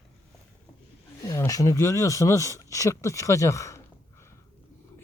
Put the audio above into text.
Yani şunu görüyorsunuz, çıktı çıkacak.